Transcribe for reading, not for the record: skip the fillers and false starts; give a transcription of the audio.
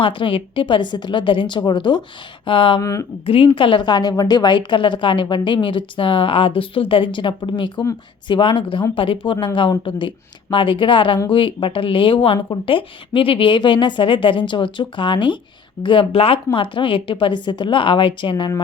మాత్రం ఎట్టి పరిస్థితుల్లో ధరించకూడదు. గ్రీన్ కలర్ కానివ్వండి, వైట్ కలర్ కానివ్వండి, మీరు ఆ దుస్తులు ధరించినప్పుడు మీకు శివానుగ్రహం పరిపూర్ణంగా ఉంటుంది. మా దగ్గర ఆ రంగు బట్టలు లేవు అనుకుంటే మీరు ఏవైనా సరే ధరించవచ్చు. కానీ బ్లాక్ మాత్రం ఎట్టి పరిస్థితుల్లో అవాయిడ్ చేయండి అన్నమాట.